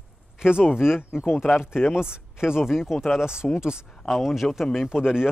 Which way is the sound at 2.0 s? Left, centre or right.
Centre.